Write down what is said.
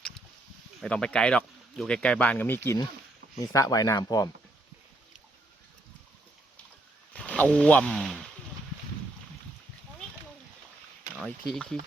ไม่ต้องไปไกลดอก อยู่ใกล้ๆบ้านก็มีกิน มีสระว่ายน้ำพร้อม ตวม เอาอีกทีอีกที